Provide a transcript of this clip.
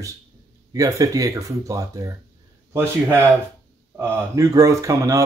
You got a 50-acre food plot there. Plus you have new growth coming up.